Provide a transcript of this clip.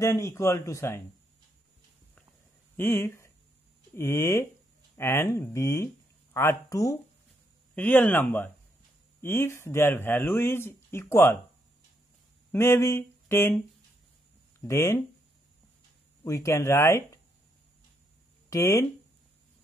Than equal to sign. If A and B are two real number, if their value is equal, maybe 10, then we can write 10.